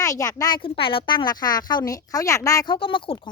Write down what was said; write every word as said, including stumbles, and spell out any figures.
อยากได้ขึ้นไปเราตั้งราคาเข้านี้เขาอยากได้เขาก็มาขุดของ